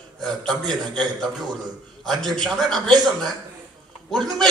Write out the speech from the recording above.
தம்பியை நான் கேட்க, தம்பி ஒரு 5 நிமிஷம் ஆனால் நான் பேசுறேன், ஒன்றுமே.